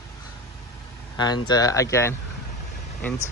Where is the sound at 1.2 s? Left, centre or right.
Centre.